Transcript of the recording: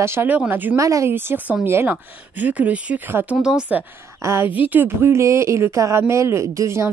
La chaleur, on a du mal à réussir son miel, vu que le sucre a tendance à vite brûler et le caramel devient